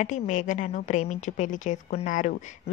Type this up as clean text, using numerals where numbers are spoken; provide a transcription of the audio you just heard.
నటి మేఘనను ప్రేమించి పెళ్లి చేసుకున్నారు.